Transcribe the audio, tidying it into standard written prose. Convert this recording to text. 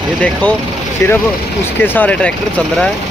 ये देखो सिर्फ उसके सहारे ट्रैक्टर चल रहा है।